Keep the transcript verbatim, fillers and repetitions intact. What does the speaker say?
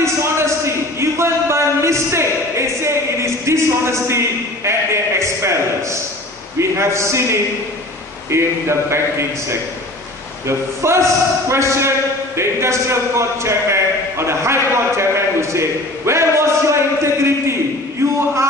Dishonesty, even by mistake, they say it is dishonesty and they expel us. We have seen it in the banking sector. The first question the industrial court chairman or the high court chairman will say, where was your integrity? You are